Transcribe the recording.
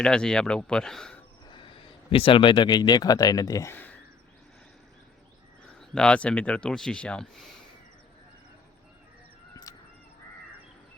ચડ્યા છીએ આપણે ઉપર. વિશાલભાઈ તો કંઈ દેખાતાય નથી. આ છે મિત્રો તુલસી શ્યામ.